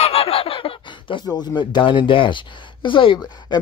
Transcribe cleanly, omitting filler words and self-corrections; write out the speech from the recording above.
That's the ultimate dine and dash. It's like,